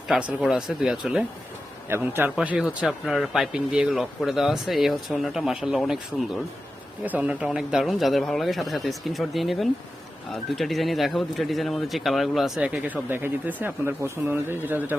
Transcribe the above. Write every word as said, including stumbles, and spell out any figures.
Tassel করা আছে দুই আঁচলে এবং চারপাশেই হচ্ছে আপনার পাইপিং দিয়ে লক করে দেওয়া আছে। এই হচ্ছে ওড়নাটা, মাশাআল্লাহ অনেক সুন্দর, ঠিক আছে? ওড়নাটা অনেক দারুণ। যাদের ভালো লাগে সাথে সাথে স্ক্রিনশট দিয়ে নেবেন। আর দুইটা ডিজাইনই দেখাবো, দুইটা ডিজাইনের মধ্যে যে কালারগুলো আছে একে একে সব দেখাই দিতেছে। আপনাদের পছন্দ অনুযায়ী যেটা যেটা।